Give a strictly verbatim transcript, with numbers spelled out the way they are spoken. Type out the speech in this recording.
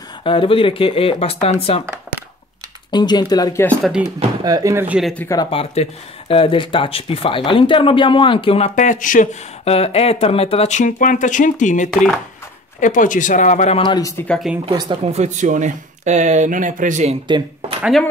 Eh, devo dire che è abbastanza ingente la richiesta di eh, energia elettrica da parte eh, del Touch P cinque. All'interno abbiamo anche una patch eh, Ethernet da cinquanta centimetri e poi ci sarà la varia manualistica che in questa confezione eh, non è presente. Andiamo.